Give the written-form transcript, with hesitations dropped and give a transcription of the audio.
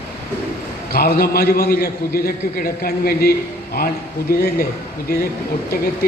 കാരണന്മാർ പറയില്ല, കുതിരക്ക് കിടക്കാൻ വേണ്ടി, ആ കുതിരല്ലേ, കുതിര ഒട്ടകത്തിന്.